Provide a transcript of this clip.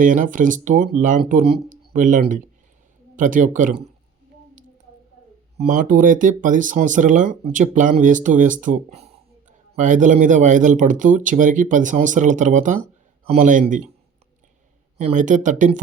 అయినా ఫ్రెండ్స్తో long tour వెళ్ళండి ప్రతి ఒక్కరు. మా టూర్ అయితే 10 సంవత్సరాల నుంచి ప్లాన్ వేస్తూ వేస్తూ వాయిదాల మీద వాయిదాలు పడుతూ చివరికి 10 సంవత్సరాల తర్వాత అమలైంది. మేమైతే 13.